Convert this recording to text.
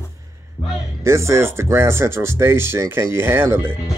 This is the Grand Central Station. Can you handle it?